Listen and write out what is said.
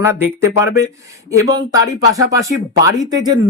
দেখতে পারবে। এবং তারই পাশাপাশি বাড়িতে যে